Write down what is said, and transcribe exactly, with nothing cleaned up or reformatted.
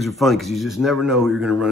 Are fun because you just never know who you're gonna run.